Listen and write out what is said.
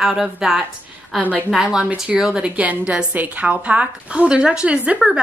Out of that like nylon material that again does say Calpak. Oh, there's actually a zipper